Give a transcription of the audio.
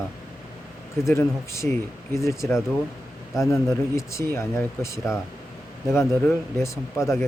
그들은 혹시 잊을지라도 나는 너를 잊지 아니할 것이라. 내가 너를 내 손바닥에.